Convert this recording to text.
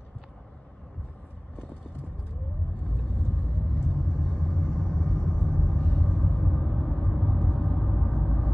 (no speech)